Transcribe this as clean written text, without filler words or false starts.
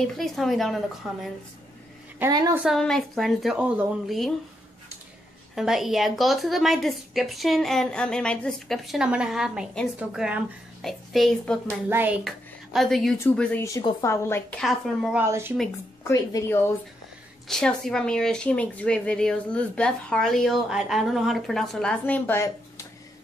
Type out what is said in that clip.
Please tell me down in the comments. And I know some of my friends, they're all lonely. But yeah, go to my description, and in my description, I'm gonna have my Instagram, my Facebook, my like, other YouTubers that you should go follow, like Catherine Morales, she makes great videos. Chelsea Ramirez, she makes great videos. Lizbeth Harlio, I don't know how to pronounce her last name, but